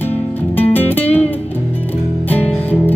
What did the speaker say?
(no speech)